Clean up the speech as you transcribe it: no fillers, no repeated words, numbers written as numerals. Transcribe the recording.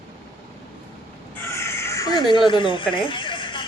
ഇത് നിങ്ങളൊന്ന് നോക്കണേ.